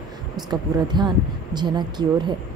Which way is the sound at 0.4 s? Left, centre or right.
Centre.